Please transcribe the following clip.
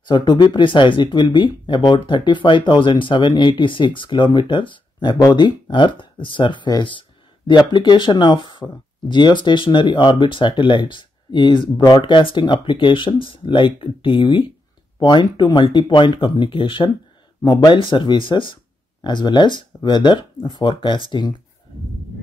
So to be precise, it will be about 35,786 kilometers above the Earth's surface. The application of geostationary orbit satellites is broadcasting applications like TV, point-to-multipoint communication, mobile services, as well as weather forecasting.